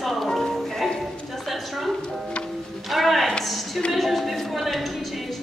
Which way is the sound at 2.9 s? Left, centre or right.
Centre.